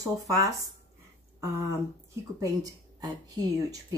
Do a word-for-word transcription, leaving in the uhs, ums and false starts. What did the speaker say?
So fast, um, he could paint a huge picture.